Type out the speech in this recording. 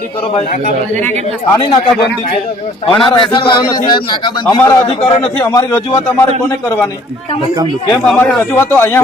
કરો ભાઈ, આની નાકાબંધી છે. અમારા અધિકારો નથી, અમારા અધિકારો નથી. અમારી રજૂઆત અમારે કોને કરવાની? કેમ અમારી રજૂઆતો અહીંયા?